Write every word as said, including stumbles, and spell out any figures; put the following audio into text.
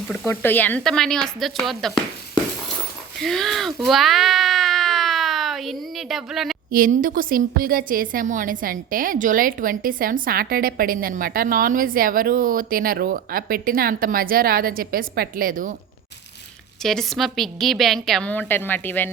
ఇప్పుడు కొట్టు, ఎంత మనీ వస్తుందో చూద్దాం. వా, ఇన్ని డబ్బులు. ఎందుకు సింపుల్గా చేసాము అనేసి అంటే July twenty seven Saturday పడింది అనమాట. నాన్ వెజ్ ఎవరు తినరు, ఆ పెట్టిన అంత మజా రాదని చెప్పేసి పెట్టలేదు. Charisma piggy bank amount అనమాట ఇవన్నీ.